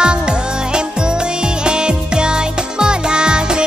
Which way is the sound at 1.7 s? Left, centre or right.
Right.